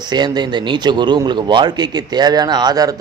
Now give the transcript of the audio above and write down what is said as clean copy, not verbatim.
சேர்ந்த இந்த நீச்ச குரு உங்களுக்கு வாழ்க்கைக்கு தேவையான ஆதாரத்தை